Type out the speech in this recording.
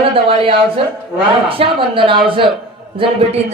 दवाळी आवच, वा। रक्षाबंधन आवच। जर बेटी।